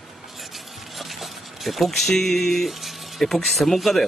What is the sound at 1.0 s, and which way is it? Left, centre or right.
Speech, centre.